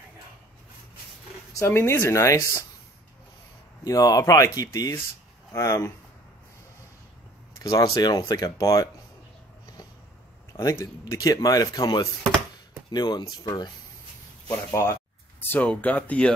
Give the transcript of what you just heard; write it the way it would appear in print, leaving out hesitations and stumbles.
So, I mean, these are nice. You know, I'll probably keep these. Because honestly, I don't think I bought. I think the kit might have come with new ones for what I bought. So, got the